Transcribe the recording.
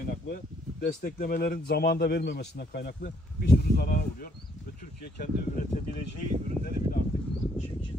Kaynaklı, desteklemelerin zamanında verilmemesinden kaynaklı bir sürü zarara uğruyor. Ve Türkiye kendi üretebileceği ürünleri bile artık çiftçi.